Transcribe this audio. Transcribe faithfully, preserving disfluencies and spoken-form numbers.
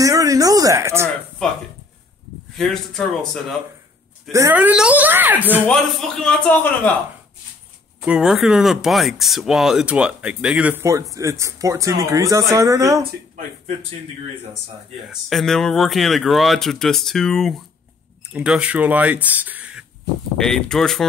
They already know that. Alright, fuck it. Here's the turbo setup. They already know that! Then what the fuck am I talking about? We're working on our bikes while it's what, like negative four, it's fourteen degrees No, it's like outside right now? fifteen, like fifteen degrees outside, yes. And then we're working in a garage with just two industrial lights, a George Foreman.